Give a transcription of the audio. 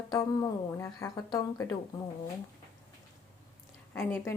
ต้มหมูนะคะข้าวต้มกระดูกหมู อันนี้เป็น